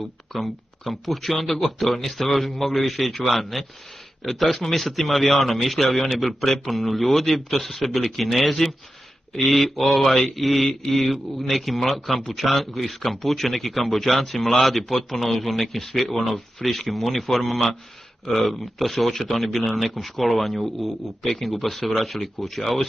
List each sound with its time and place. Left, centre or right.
0.3 s speech: centre